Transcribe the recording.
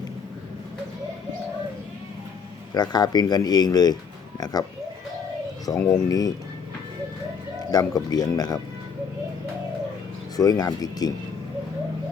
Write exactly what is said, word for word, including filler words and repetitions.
ราคาเป็นกันเองเลยนะครับ สององค์นี้ ดำกับเหลืองนะครับ สวยงามจริงๆ